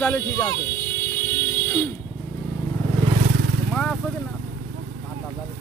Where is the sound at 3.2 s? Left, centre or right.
Right.